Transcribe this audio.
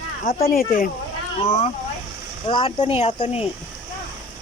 เอาตัวนี้ติอ๋อ เออเอาตัวนี้เอาตัวนี้